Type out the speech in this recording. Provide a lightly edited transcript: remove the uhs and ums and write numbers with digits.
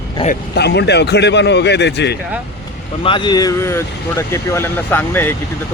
काय थांबून ठेवा, खडे बनव काय त्याचे. पण माझी थोडं केपीवाल्यांना सांगणं आहे की तिथं.